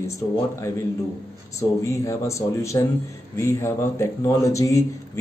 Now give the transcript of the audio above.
So what I will do? So we have a solution, we have a technology.